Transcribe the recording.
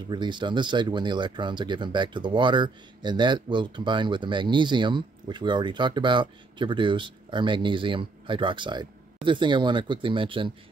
Released on this side when the electrons are given back to the water, and that will combine with the magnesium, which we already talked about, to produce our magnesium hydroxide. Another thing I want to quickly mention.